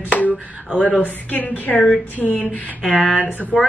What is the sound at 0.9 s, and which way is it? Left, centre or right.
Speech, left.